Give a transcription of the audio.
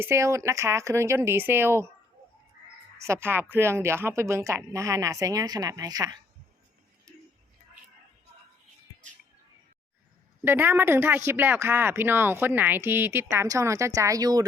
เซลนะคะ เครื่องยนต์ดีเซล สภาพเครื่องเดี๋ยวเราไปเบิ่งกันนะคะน่าใช้งานขนาดไหนค่ะ เดินทางมาถึงท้ายคลิปแล้วค่ะ พี่น้องคนไหนที่ติดตามช่องน้องจ้าจ้าอยู่